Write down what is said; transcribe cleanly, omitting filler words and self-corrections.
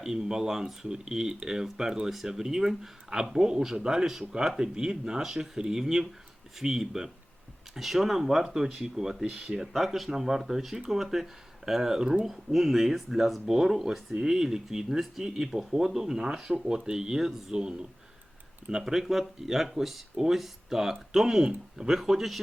Імбалансу і вперлися в рівень, або уже далі шукати від наших рівнів FIB. Що нам варто очікувати ще? Також нам варто очікувати рух униз для збору ось цієї ліквідності і походу в нашу OTE зону. Наприклад, якось ось так. Тому, виходячи